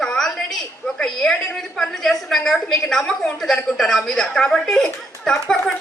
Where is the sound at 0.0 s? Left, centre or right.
Centre.